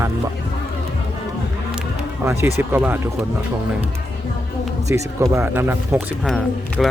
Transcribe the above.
ນບໍ ປະມານ 40 กว่าบาททุกคนเนาะ ถุงหนึ่ง 40 กว่าบาท น้ำหนัก 65 กร